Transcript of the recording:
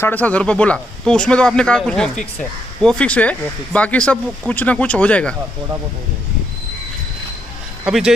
7,500 रुपये बोला, तो उसमें तो आपने कहा कुछ नहीं. वो फिक्स है. वो फिक्स है. वो फिक्स. बाकी सब कुछ ना कुछ हो जाएगा. हाँ, थोड़ा बहुत हो जाएगा. अभी.